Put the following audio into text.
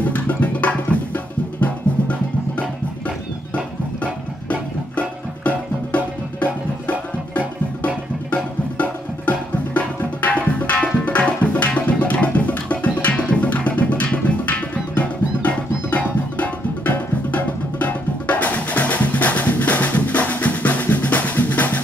(no speech)